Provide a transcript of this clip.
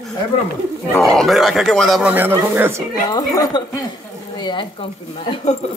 ¿Es broma? No, hombre, va a creer que voy a andar bromeando con eso. No, no, ya es confirmado.